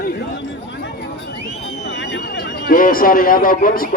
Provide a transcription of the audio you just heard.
KSR Yadav bulls.